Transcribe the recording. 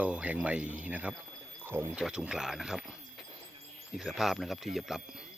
แห่งใหม่นะครับ ของจังหวัดสงขลานะครับ อีกสภาพนะครับที่จะปรับ